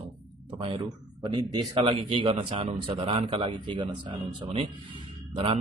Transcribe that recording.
तपाईहरू पनि देशका लागि केही गर्न चाहनुहुन्छ, धरानका लागि केही गर्न चाहनुहुन्छ भने धरान।